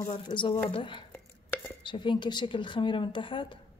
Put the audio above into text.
ما بعرف إذا واضح، شايفين كيف شكل الخميرة من تحت؟